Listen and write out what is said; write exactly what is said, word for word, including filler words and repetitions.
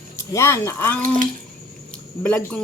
Yan, ang vlog ko.